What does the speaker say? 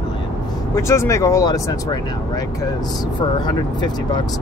Million, which doesn't make a whole lot of sense right now, right? Because for 150 bucks,